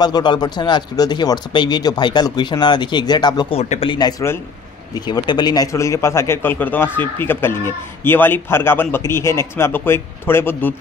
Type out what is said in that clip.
गोट all person आज की video देखिए व्हाट्सएप पे भी है, जो भाई का लोकेशन आ रहा है देखिए एग्जैक्ट आप लोग को वट्टेपल्ली नाइस रोड, देखिए वट्टेपल्ली नाइस रोड के पास आकर कॉल करता हूँ, वहाँ से पिकअप कर लेंगे। ये वाली फरगाबन बकरी है। नेक्स्ट में आप लोग को एक थोड़े बहुत दूध।